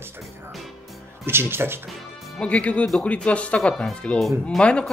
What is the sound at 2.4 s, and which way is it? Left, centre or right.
Speech, left.